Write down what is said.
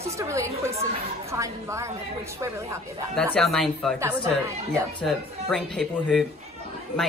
It's just a really inclusive, kind environment, which we're really happy about. That's our main focus, to bring people who may